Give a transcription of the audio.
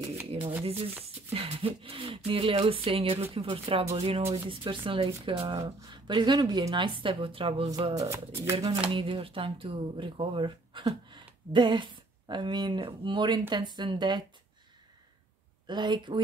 You know, this is nearly I was saying you're looking for trouble, you know, with this person, like, but it's going to be a nice type of trouble, but you're going to need your time to recover. Death, I mean, more intense than death. Like, we